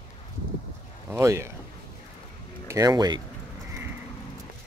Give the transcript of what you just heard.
Oh yeah. Can't wait.